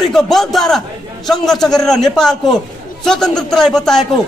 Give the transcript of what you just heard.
बलद्वारा सङ्घर्ष गरेर नेपालको स्वतन्त्रतालाई बचाएको।